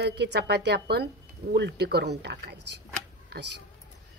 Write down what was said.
की चपाती आपण उलटी करून टाकायची अशी.